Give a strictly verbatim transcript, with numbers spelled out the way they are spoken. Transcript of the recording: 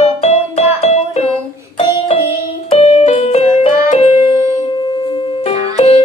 Puncak gunung tinggi, tinggi sekali. Naik.